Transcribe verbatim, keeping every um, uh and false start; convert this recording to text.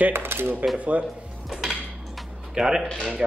Okay, she will pay to flip. Got it, and got